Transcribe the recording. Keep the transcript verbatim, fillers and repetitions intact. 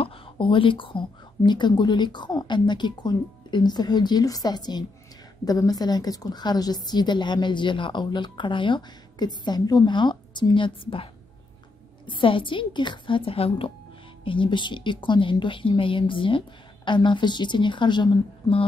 هو l'écran. ملي كنقولوا l'écran ان كيكون المفعول ديالو في ساعتين. دابا مثلا كتكون خارجه السيدة العمل ديالها او للقرايه كتستعملو مع ثمانية الصباح، ساعتين كيخصها تعاودو، يعني باش يكون عنده حماية مزيان. أنا فاش جيتني خارجه من.